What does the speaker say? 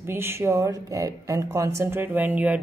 Be sure and concentrate when you are